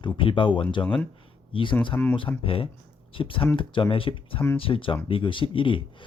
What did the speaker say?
그리고 빌바오 원정은 2승 3무 3패, 13득점에 13실점, 리그 11위.